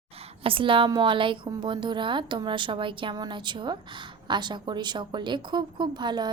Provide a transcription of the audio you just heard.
আসসালামু আলাইকুম বন্ধুরা, তোমরা সবাই কেমন আছো? আশা করি সকলে খুব খুব ভালো।